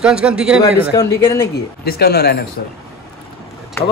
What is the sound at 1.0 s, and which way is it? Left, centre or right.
Speech, centre.